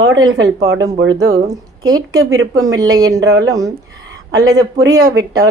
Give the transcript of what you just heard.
பாடல்கள் பாடும் பொழுது கேட்க விருப்பமில்லை என்றாலும் அல்லது புரியாவிட்டால்.